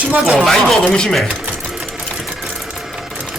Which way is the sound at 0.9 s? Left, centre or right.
Centre.